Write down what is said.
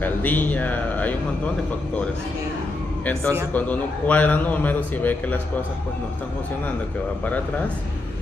Alcaldía, hay un montón de factores. Entonces, cuando uno cuadra números y ve que las cosas pues no están funcionando, que va para atrás,